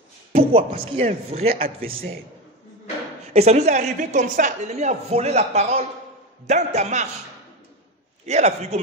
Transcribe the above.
Pourquoi? Parce qu'il y a un vrai adversaire. Et ça nous est arrivé comme ça. L'ennemi a volé la parole dans ta marche. Il y a la frigo.